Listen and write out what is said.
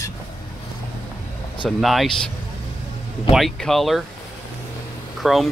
It's a nice white color, chrome.